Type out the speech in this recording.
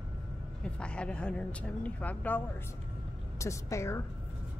If I had $175 to spare.